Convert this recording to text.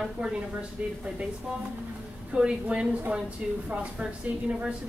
Concord University to play baseball. Cody Gwynn, who's going to Frostburg State University.